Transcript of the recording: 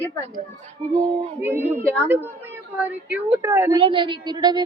குலநெறி திருடவே.